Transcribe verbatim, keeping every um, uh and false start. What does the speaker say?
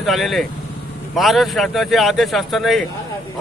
झालेले. महाराष्ट्र शासनाचे आदेश असतानाही.